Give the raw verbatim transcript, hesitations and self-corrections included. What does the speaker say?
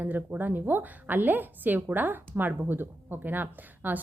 ಅಂದರೆ ಕೂಡ ನೀವು ಅಲ್ಲೇ ಸೇವ್ ಕೂಡ ಮಾಡಬಹುದು, ಓಕೆನಾ?